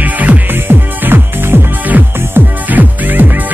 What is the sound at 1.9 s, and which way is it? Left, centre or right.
Music, right.